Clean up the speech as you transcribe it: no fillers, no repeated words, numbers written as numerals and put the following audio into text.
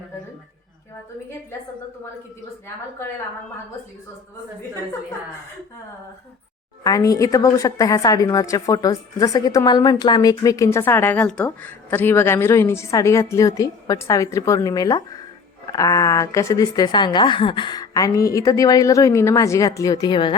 करून. किंवा तुम्ही घेतले असेल तर तुम्हाला किती बसले आम्हाला कळेल, आम्हाला महाग बसली की स्वस्त बसली. स्वस्त बसली, हा. हा. आणि इथं बघू शकता ह्या साडींवरचे फोटोज. जसं की तुम्हाला म्हटलं, आम्ही एकमेकींच्या साड्या घालतो. तर ही बघा, मी रोहिणीची साडी घातली होती वट सावित्री पौर्णिमेला. कसे दिसते सांगा. आणि इथं दिवाळीला रोहिणीनं माझी घातली होती, हे बघा.